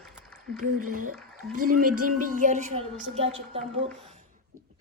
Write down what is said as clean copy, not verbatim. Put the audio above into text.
Böyle bilmediğim bir yarış arabası. Gerçekten bu.